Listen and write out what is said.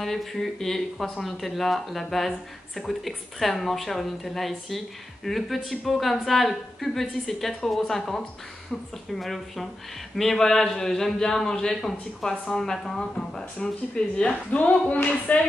Avait plus et croissant Nutella, la base, ça coûte extrêmement cher le Nutella ici. Le petit pot comme ça, le plus petit c'est 4,50 €. Ça fait mal au fion. Mais voilà, j'aime bien manger avec mon petit croissant le matin, enfin, voilà, c'est mon petit plaisir. Donc on essaye.